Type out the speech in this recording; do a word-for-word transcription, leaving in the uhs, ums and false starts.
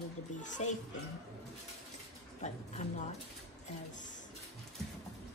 To be safe in, but I'm not as.